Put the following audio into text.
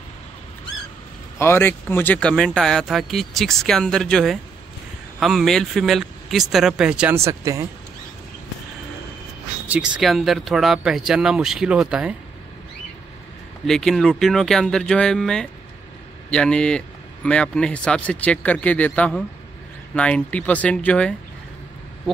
और एक मुझे कमेंट आया था कि चिक्स के अंदर जो है हम मेल फीमेल किस तरह पहचान सकते हैं। चिक्स के अंदर थोड़ा पहचानना मुश्किल होता है, लेकिन लुटिनो के अंदर जो है मैं अपने हिसाब से चेक करके देता हूँ। 90% जो है वो।